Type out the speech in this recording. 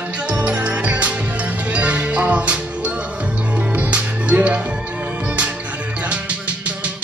Yeah.